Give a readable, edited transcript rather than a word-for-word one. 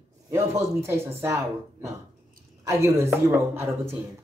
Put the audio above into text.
It don't supposed to be tasting sour. No. I give it a 0 out of a 10.